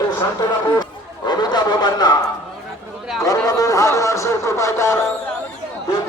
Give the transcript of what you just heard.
সান্ত্বনাপুর Amitabh Manna, Karmabir হার্ডওয়ার্সের proprietor.